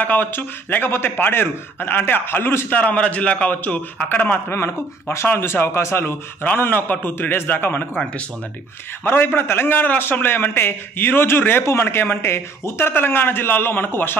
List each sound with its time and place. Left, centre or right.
0.0 s a man's voice: left
2.7 s a man's voice: left
4.5 s a man's voice: left
6.4 s a man's voice: left
9.0 s a man's voice: left